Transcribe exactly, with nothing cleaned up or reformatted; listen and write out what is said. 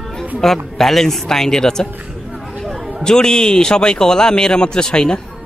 अर्थात् Valentine day रहेछ। जोडी सबैको होला, मेरो मात्र छैन।